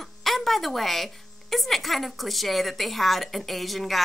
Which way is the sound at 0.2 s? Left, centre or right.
Centre.